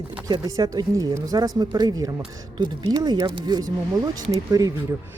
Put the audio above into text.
51. Ну, зараз ми перевіримо. Тут білий, я візьму молочний і перевірю.